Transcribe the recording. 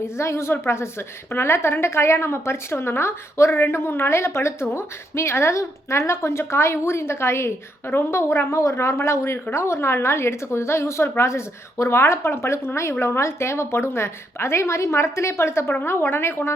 இதுதான் usual process. இப்போ நல்லா திரண்ட காயாக நம்ம பறிச்சுட்டு வந்தோம்னா ஒரு 2-3 நாளையில் பழுத்துரும். அதாவது நல்லா கொஞ்சம் காய் ஊறி, இந்த காய் ரொம்ப ஊறாமல் ஒரு நார்மலாக ஊறி இருக்குன்னா ஒரு 4 நாள் எடுத்துக்கும். இதுதான் யூஸ்வல் ப்ராசஸ். ஒரு வாழைப்பழம் பழுக்கணும்னா இவ்வளோ நாள் தேவைப்படுங்க. அதே மாதிரி மரத்திலே பழுத்த பழம்னா உடனே கொண்டாந்து.